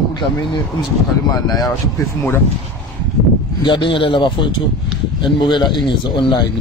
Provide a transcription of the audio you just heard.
uDlamini umzimba ukhala imali naye akasho ukuphefumula. Ngiyabingelela bafowethu enibukela Ingizwe Online.